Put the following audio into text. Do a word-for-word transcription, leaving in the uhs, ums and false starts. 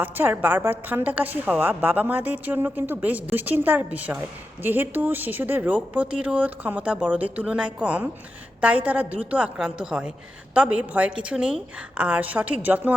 বাচ্চার বারবার ঠান্ডা কাশি হওয়া বাবা মাদের জন্য কিন্তু বেশ দুশ্চিন্তার বিষয়। যেহেতু শিশুদের রোগ প্রতিরোধ ক্ষমতা বড়দের তুলনায় কম, তাই তারা দ্রুত আক্রান্ত হয়। তবে ভয়ের কিছু নেই, আর সঠিক যত্ন।